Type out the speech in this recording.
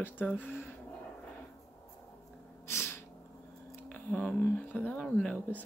Stuff. Cause I don't know what's